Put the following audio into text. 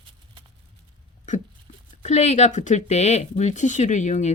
Clay가 붙을 때 물티슈를 이용해서.